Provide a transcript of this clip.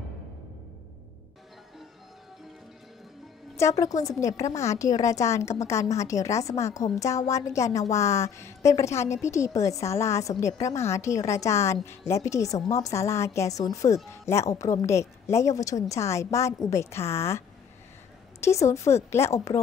เจ้าประคุณสมเด็จพระมหาธีราจารย์กรรมการมหาเถรสมาคมเจ้าวาดวัดยานนาวาเป็นประธานในพิธีเปิดศาลาสมเด็จพระมหาธีราจารย์และพิธีส่งมอบศาลาแก่ศูนย์ฝึกและอบรมเด็กและเยาวชนชายบ้านอุเบกขา ที่ศูนย์ฝึกและอบรม